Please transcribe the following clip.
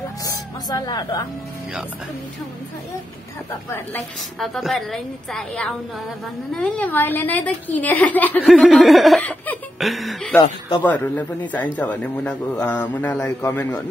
मसलाहरू यस्तो मिठो हुन्छ। यो थाहा तपाईँहरूलाई नि चाहिए आउनु होला भन्नु न, मैले नै त किनेर ल्याएको। ल, तपाईँहरूले पनि चाहिन्छ भने मुनालाई कमेन्ट गर्नु।